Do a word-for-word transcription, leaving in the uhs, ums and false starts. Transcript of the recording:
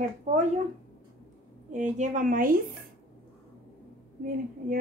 Repollo, eh, lleva maíz. Miren, lleva.